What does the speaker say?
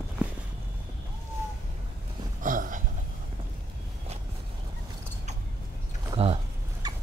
གང་།